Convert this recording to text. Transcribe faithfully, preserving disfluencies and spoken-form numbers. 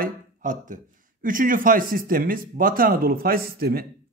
Hattı. Üçüncü fay sistemimiz Batı Anadolu fay sistemi.